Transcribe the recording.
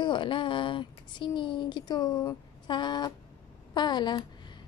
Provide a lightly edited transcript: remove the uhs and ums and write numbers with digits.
Geraklah ke sini gitu. Sapalah.